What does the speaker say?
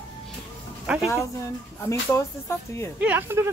1,000. I mean, so it's up to you. Yeah, I can do the.